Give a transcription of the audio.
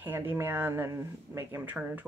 handyman and making him turn into